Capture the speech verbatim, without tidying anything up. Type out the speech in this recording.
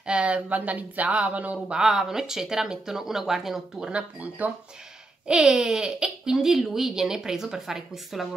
eh, vandalizzavano, rubavano, eccetera, mettono una guardia notturna appunto. E, e quindi lui viene preso per fare questo lavoro.